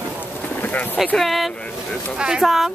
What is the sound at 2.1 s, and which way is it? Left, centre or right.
Speech, centre.